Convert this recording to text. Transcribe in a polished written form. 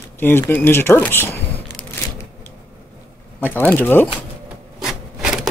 Teenage Mutant Ninja Turtles. Michelangelo.